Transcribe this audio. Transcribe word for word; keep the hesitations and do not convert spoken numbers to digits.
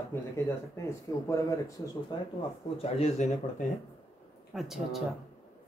में लेके जा सकते हैं। इसके ऊपर अगर एक्सेस होता है तो आपको चार्जेस देने पड़ते हैं। अच्छा अच्छा।